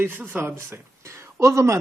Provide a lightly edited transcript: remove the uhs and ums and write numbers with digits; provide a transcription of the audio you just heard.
Sayısı sabit sayı. O zaman